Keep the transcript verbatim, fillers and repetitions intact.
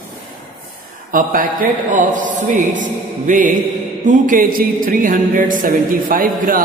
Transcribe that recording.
A packet of sweets weigh two kilograms three hundred seventy-five grams.